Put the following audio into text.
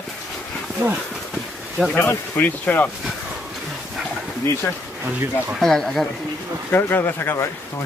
Yeah, we need to turn off. You need to? I got it. Grab that back out, right?